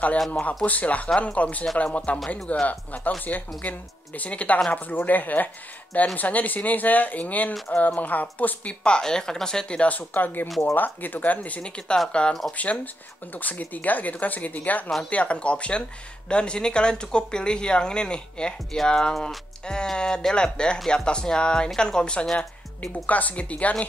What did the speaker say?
Kalian mau hapus silahkan, kalau misalnya kalian mau tambahin juga nggak tahu sih ya, mungkin di sini kita akan hapus dulu deh ya. Dan misalnya di sini saya ingin menghapus pipa ya, karena saya tidak suka game bola gitu kan. Di sini kita akan options untuk segitiga gitu kan, segitiga nanti akan ke option, dan di sini kalian cukup pilih yang ini nih ya, yang delete deh di atasnya. Ini kan kalau misalnya dibuka segitiga nih.